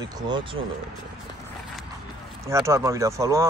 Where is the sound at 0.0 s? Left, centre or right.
Centre.